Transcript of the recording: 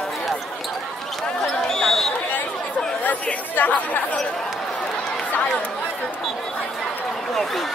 杀人。